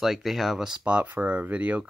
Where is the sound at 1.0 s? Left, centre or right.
Right.